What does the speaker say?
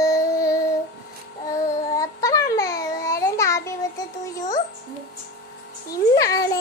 എപ്പോഴാണ് വേറെ happy birthday to you? ഇന്നാണ്.